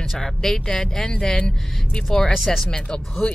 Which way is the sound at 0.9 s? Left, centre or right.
Centre.